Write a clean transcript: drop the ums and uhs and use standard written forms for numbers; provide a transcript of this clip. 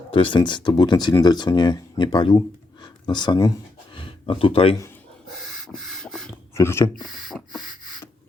To był ten cylinder, co nie palił na ssaniu. A tutaj, słyszycie?